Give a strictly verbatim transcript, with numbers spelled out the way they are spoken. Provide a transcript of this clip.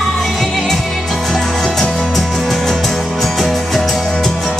Ready to fly.